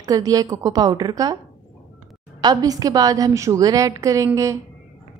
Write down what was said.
कर दिया है कोको पाउडर का। अब इसके बाद हम शुगर ऐड करेंगे।